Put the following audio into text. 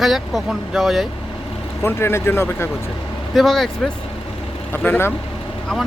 দেখা যাক কখন যাওয়া যায়। কোন ট্রেনের জন্য অপেক্ষা করছেন? তেভাগা এক্সপ্রেস। আপনার নাম? আমার।